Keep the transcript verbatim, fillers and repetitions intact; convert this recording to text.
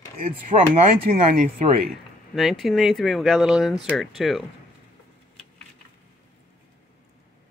It's from nineteen ninety-three. nineteen ninety-three, we got a little insert too.